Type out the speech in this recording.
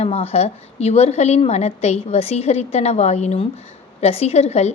யுவர்களின் மனத்தை வசீகரித்தனவாயினும் ரசிகர்கள்.